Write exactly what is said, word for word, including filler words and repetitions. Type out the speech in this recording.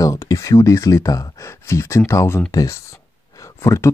A few days later, fifteen thousand tests. For a total.